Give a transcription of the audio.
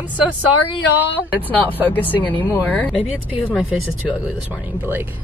I'm so sorry, y'all. It's not focusing anymore. Maybe it's because my face is too ugly this morning, but like,